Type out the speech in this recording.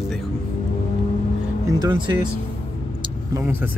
Dejo. Entonces vamos a hacer.